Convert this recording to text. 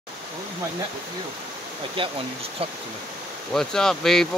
I'll leave my net with you. If I get one, you just tuck it to me. What's up, people?